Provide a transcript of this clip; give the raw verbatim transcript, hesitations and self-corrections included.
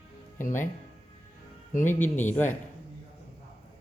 เห็นไหม มันไม่บินหนีด้วย